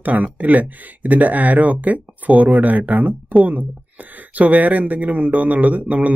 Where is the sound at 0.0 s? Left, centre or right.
Right.